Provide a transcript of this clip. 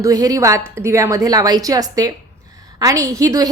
दुहेरी वात दिव्यामध्ये लावायची असते आणि ही.